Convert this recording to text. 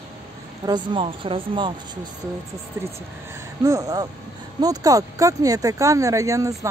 Размах, размах чувствуется, смотрите. Ну вот как мне эта камера, я не знаю.